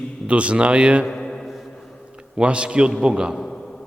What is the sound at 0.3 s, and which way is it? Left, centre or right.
Speech, right.